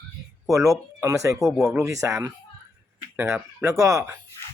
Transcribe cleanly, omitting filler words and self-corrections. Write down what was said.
ขั้วลบเอามาใส่ขั้วบวกลูกที่3นะครับ แล้วก็